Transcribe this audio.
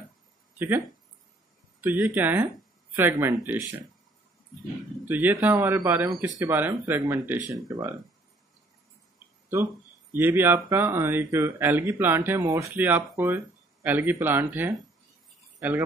ठीक है, तो ये क्या है, फ्रेगमेंटेशन। तो ये था हमारे बारे में, किसके बारे में, फ्रेगमेंटेशन के बारे में। तो ये भी आपका एक एल्गी प्लांट है, मोस्टली आपको एल्गी प्लांट है, एल्गा।